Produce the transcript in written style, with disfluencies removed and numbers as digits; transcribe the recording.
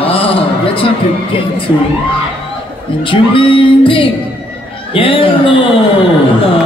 Yechan picked pink too. And Junmin Pink. Yellow.